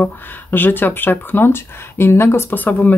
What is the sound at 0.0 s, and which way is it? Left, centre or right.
Speech, left.